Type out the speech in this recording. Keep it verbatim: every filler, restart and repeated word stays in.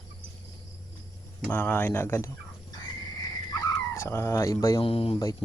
Makakain na agad oh. Saka iba yung bite.